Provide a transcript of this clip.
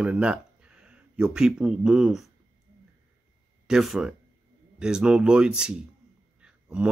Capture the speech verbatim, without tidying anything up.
Or not. Your people move different. There's no loyalty among.